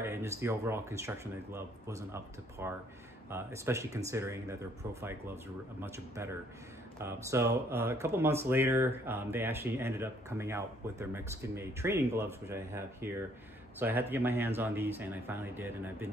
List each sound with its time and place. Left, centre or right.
0.0 s speech: centre